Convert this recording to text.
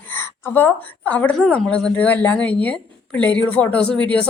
അപ്പോൾ അവിടുന്ന് നമ്മൾ എന്നിട്ട് എല്ലാം കഴിഞ്ഞ് പിള്ളേരുകൾ ഫോട്ടോസും വീഡിയോസും.